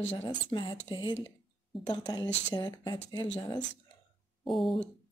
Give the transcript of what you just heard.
الجرس مع تفعيل الضغط على الاشتراك مع تفعيل الجرس.